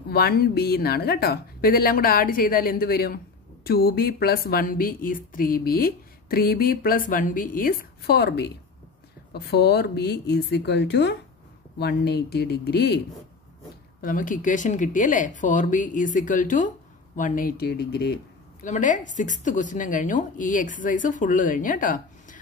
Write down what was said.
1B എന്നാണ് കേട്ടോ. അപ്പൊ ഇതെല്ലാം കൂടെ ആഡ് ചെയ്താൽ എന്ത് വരും? 2b plus 1b is 3b, 3b plus 1b is 4b. 4b is equal to 180 degree. നമുക്ക് ഇക്വേഷൻ കിട്ടിയല്ലേ? 4b is equal to 180 degree. നമ്മുടെ സിക്സ്ത് ക്വസ്റ്റ്യനും കഴിഞ്ഞു. ഈ എക്സസൈസ് ഫുള്ള് കഴിഞ്ഞു കേട്ടോ.